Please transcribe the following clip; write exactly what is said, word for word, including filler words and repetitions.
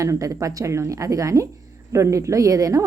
ఉంటుంది పచ్చడి నూనె, అది కానీ రెండిట్లో ఏదైనా.